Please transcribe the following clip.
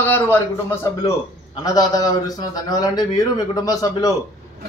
గారు వారి కుటుంబ సభ్యులు అన్నదాతగా వివరిస్తున్న ధన్యవాదాలండి. మీరు మీ కుటుంబ సభ్యులు.